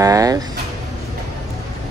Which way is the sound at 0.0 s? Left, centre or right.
Centre.